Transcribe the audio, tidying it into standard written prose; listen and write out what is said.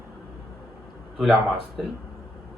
തുലാമാസത്തിൽ.